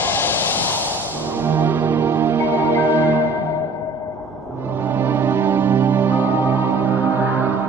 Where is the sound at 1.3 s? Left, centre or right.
Right.